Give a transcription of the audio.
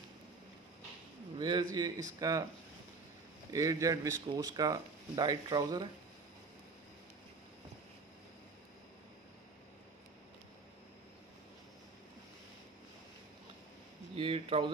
Wears ये इसका 8Z viscose का डाइट ट्राउज़र है। ये ट्राउज़र।